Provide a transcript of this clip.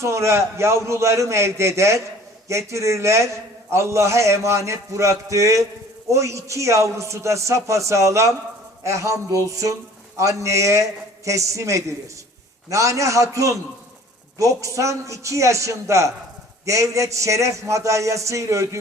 Sonra yavrularım evde der, getirirler, Allah'a emanet bıraktığı o iki yavrusu da sapasağlam, hamdolsun anneye teslim edilir. Nane Hatun 92 yaşında devlet şeref madalyası ile ödül.